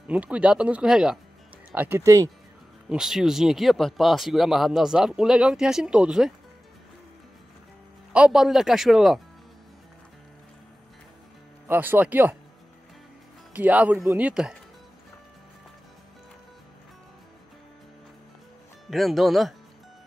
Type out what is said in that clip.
Muito cuidado para não escorregar. Aqui tem uns fiozinhos aqui, ó, para segurar amarrado nas árvores. O legal é que tem assim todos, né? Olha o barulho da cachoeira lá. Olha só aqui, ó. Que árvore bonita. Grandona, ó.